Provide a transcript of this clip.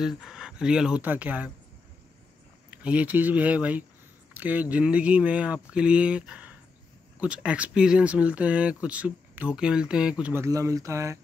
Real होता क्या है। ये चीज़ भी है भाई कि ज़िंदगी में आपके लिए कुछ एक्सपीरियंस मिलते हैं, कुछ धोखे मिलते हैं, कुछ बदला मिलता है।